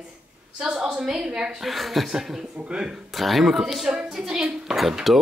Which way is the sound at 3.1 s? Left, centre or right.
Centre.